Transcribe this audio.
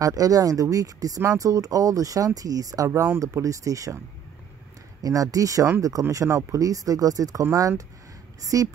Had earlier in the week dismantled all the shanties around the police station. In addition, the Commissioner of Police, Lagos State Command, CP.